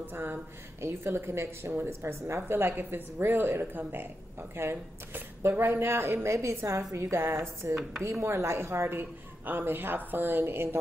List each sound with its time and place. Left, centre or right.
0.0 s speech: right
6.2 s a woman's voice: right
7.1 s a woman's voice: right